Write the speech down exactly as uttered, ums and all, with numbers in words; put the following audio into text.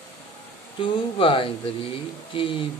two by three T.